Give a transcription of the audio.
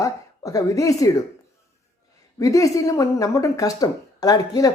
ఒక విదేశీయుడు. విదేశీయులను మనం నమ్మటం కష్టం. అలాంటి కీలక.